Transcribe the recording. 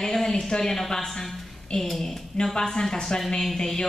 En la historia no pasan casualmente. Yo